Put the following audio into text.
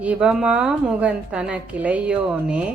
இபமாமுகன் தன கிளையோனே.